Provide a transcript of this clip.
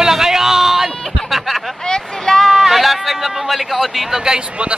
Wala ngayon! Ayan sila! So last time na bumalik ako dito guys, butas.